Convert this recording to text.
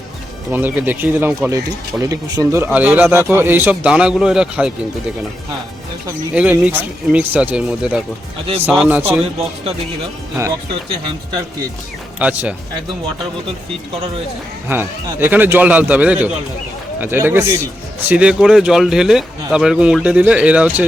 তোমাদেরকে দেখিয়ে দিলাম কোয়ালিটি, কোয়ালিটি খুব সুন্দর। আর এরা দেখো এইসব দানাগুলো এরা খায় কিন্তু, দেখে না। হ্যাঁ, এসব mix। এগুলো মিক্স মিক্স আছে এর মধ্যে দেখো। আচ্ছা, সান আছে। বক্সটা দেখিয়ে দাও। হ্যাঁ। বক্সটা হচ্ছে হ্যামস্টার কেজ। আচ্ছা। একদম ওয়াটার বোতল ফিট করা রয়েছে। হ্যাঁ, এখানে জল ঢালতে হবে, তাই তো? জল ঢালতে হবে। আচ্ছা, এটাকে ready। সিধে করে জল ঢেলে তারপর এরকম উল্টে দিলে এরা হচ্ছে।